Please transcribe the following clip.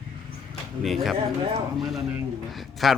นี่ครับ ไม้ระแนงอยู่ คาด